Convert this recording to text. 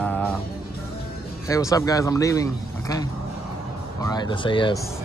Hey, what's up, guys? I'm leaving. Okay. All right, let's say yes.